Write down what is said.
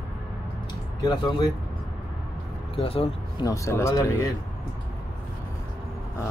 ¿Qué hora son, güey? ¿Qué hora son? No sé, las 3. Háblale a Miguel.